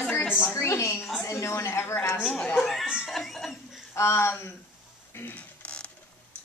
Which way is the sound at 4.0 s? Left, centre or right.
Left.